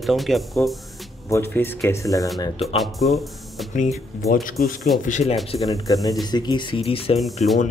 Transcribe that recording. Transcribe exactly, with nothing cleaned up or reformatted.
बताऊँ कि आपको वॉच फेस कैसे लगाना है। तो आपको अपनी वॉच को उसके ऑफिशियल ऐप से कनेक्ट करना है, जैसे कि series seven clone.